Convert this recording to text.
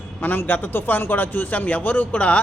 మనం గత తుఫాను కూడా చూసాం, ఎవరు కూడా.